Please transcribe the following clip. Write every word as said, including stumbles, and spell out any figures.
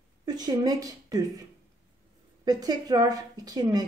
üç ilmek düz ve tekrar iki ilmek.